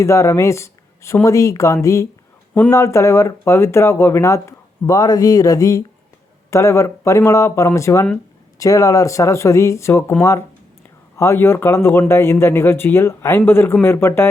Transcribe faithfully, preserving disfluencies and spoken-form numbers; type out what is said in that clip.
கீதா ரமேஷ், சுமதி காந்தி, முன்னாள் தலைவர் பவித்ரா கோபிநாத், பாரதி ரதி, தலைவர் பரிமளா பரமசிவன், செயலாளர் சரஸ்வதி சிவக்குமார் ஆகியோர் கலந்து கொண்ட இந்த நிகழ்ச்சியில் ஐம்பதற்கும் மேற்பட்ட.